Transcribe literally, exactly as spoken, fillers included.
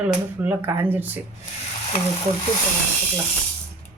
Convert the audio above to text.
வந்து ஃபுல்லாக காஞ்சிருச்சு. இதை கொட்டி இப்போ வறுத்துக்கலாம்.